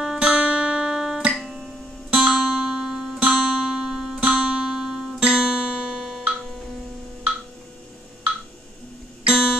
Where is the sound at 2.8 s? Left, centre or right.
Centre.